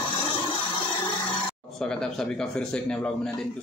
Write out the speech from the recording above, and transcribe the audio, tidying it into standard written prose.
स्वागत है आप सभी का फिर से एक नए ब्लॉग में, नए दिन।